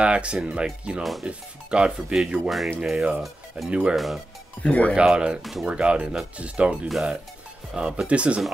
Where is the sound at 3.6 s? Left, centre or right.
Centre.